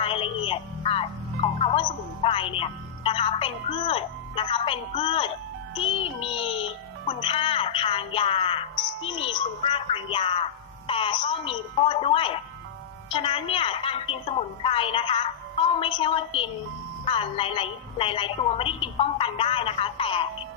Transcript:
ายละเอียด ของคำว่าสมุนไพรเนี่ยนะคะเป็นพืชนะคะเป็นพืชที่มีคุณค่าทางยาที่มีคุณค่าทางยา แต่ก็มีโทษด้วย ฉะนั้นเนี่ยการกินสมุนไพรนะคะ ก็ไม่ใช่ว่ากิน หลายๆหลาย ๆ ตัวไม่ได้กินป้องกันได้นะคะ แต่